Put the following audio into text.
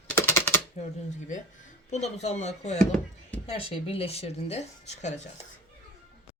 Gördüğünüz gibi. Bunu da buzdolabına koyalım. Her şeyi birleştirdiğinde çıkaracağız.